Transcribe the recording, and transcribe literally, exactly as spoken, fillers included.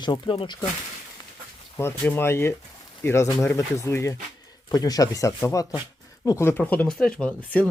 Пленочка. Вона тримає і разом герметизує. Потім ще десятка вата. Ну, коли проходимо стрейч, вона сильно.